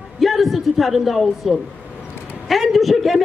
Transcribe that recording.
yarısı tutarında olsun. En düşük